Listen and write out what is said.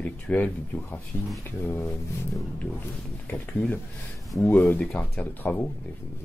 Intellectuels, bibliographiques, de calcul, ou des caractères de travaux, des